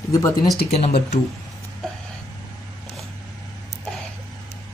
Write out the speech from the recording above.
இது பார்த்தீங்கன்னா sticker number 2.